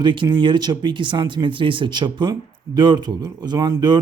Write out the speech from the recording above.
Buradakinin yarıçapı 2 cm ise çapı 4 olur. O zaman 4.